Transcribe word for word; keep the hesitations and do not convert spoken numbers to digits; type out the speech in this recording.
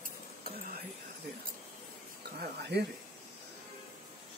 काय आहे रे, काय आहे रे?